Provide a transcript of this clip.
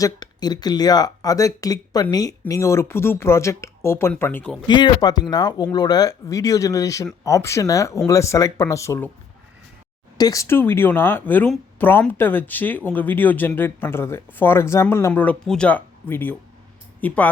Project இருக்கு இல்லையா, அதை கிளிக் பண்ணி நீங்கள் ஒரு புது ப்ராஜெக்ட் ஓப்பன் பண்ணிக்கோங்க. கீழே பார்த்தீங்கன்னா உங்களோட வீடியோ ஜெனரேஷன் ஆப்ஷனை உங்களை செலக்ட் பண்ண சொல்லும். டெக்ஸ்ட் டு வீடியோனா வெறும் ப்ராம்ப்டை வச்சு உங்கள் வீடியோ ஜென்ரேட் பண்ணுறது. ஃபார் எக்ஸாம்பிள் நம்மளோட பூஜா வீடியோ. இப்போ.